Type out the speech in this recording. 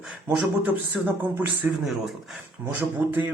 Може бути обсесивно-компульсивний розлад, може бути.